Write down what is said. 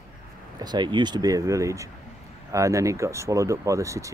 I say it used to be a village, and then it got swallowed up by the city